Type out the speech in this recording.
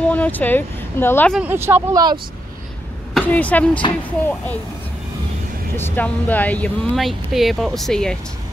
102 and the 11th to Chapelhouse 27248. Just down there, you might be able to see it.